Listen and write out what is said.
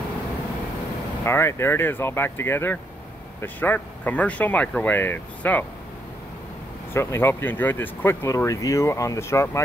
All right, there it is, all back together. The Sharp commercial microwave. So, certainly hope you enjoyed this quick little review on the Sharp.